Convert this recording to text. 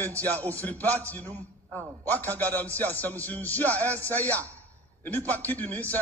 Nti a ofiri party no mu waka galamsey asɛm so, nsuo a ɛresɛe a nipa kidney sɛ.